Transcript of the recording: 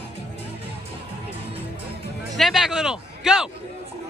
Stand back a little. Go.